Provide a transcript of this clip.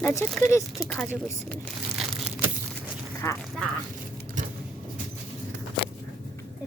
나 체크리스트 가지고 있을래. 가자.